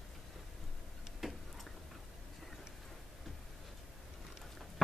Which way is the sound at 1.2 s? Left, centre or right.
Centre.